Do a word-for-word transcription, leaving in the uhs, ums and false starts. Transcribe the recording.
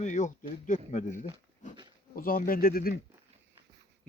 Yok dedi, dökme dedi. O zaman ben de dedim.